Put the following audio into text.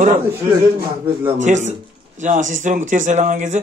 Теріс, жаңағы шестеренка теріс айланған кезде.